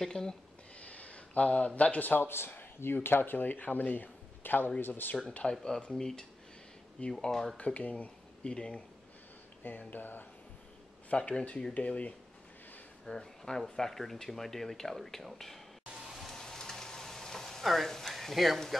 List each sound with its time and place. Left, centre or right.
0.0 s speech: centre
0.7 s a sound: left
1.8 s speech: left
5.3 s speech: centre
7.2 s speech: centre
7.5 s speech: left
9.6 s speech: left
11.1 s speech: left
11.7 s speech: left
13.0 s speech: centre
16.1 s frying: centre